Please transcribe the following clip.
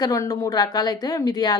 ఇంకా 2, 3 రకాలైతే మిరియాలు.